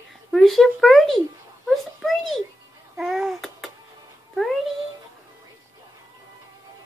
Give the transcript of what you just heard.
Where's your birdie? Where's the birdie? Birdie.